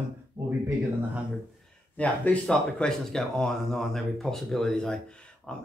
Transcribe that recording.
will be bigger than 100. Now, these type of questions go on and on. There are possibilities.